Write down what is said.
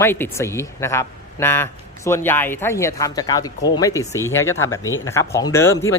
ไม่ติดสีนะครับนะส่วนใหญ่ถ้าเฮียทำจากกาวติดโคไม่ติดสีเฮียจะทำแบบนี้นะครับของเดิมที่มัน